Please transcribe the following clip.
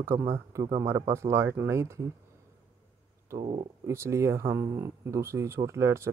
कम है क्योंकि हमारे पास लाइट नहीं थी, तो इसलिए हम दूसरी छोटी लाइट से।